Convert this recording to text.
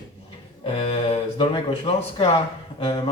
Z Dolnego Śląska.